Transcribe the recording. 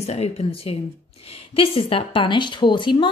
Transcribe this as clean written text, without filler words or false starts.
To open the tomb. This is that banished haughty.